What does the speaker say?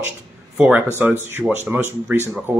4 episodes, you should watch the most recent recording.